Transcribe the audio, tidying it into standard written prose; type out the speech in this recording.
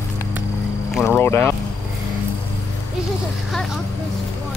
Want to roll down? We should cut off this one.